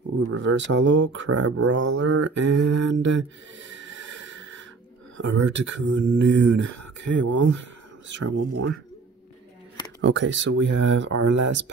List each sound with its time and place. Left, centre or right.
0.3 s speech: right
2.3 s a sound: right
2.8 s a sound: right
5.1 s speech: right
6.6 s speech: right
7.2 s speech: right
10.0 s speech: right
11.1 s speech: right
11.3 s speech: right